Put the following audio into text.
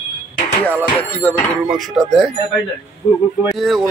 দেখি আলাদা কিভাবে গরুর মাংসটা দেয়।